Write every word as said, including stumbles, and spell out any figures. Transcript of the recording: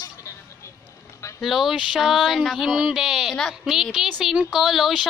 Lotion, Answer na ko. hindi. Sina- Nikki, cinco, lotion.